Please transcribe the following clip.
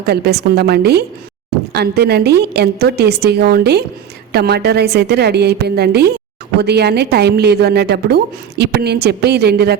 కలిపేసుకుందామండి. అంతేనండి, ఎంతో టేస్టీగా ఉండి టమాటా రైస్ అయితే రెడీ అయిపోయిందండి. ఉదయాన్నే టైం లేదు అన్నటప్పుడు ఇప్పుడు నేను చెప్పే ఈ రెండు